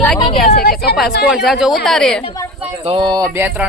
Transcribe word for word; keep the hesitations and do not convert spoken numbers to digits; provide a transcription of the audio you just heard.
લાગી ગયા છે કે કપાસ કોણ જાજો ઉતારે. તો બે ત્રણ.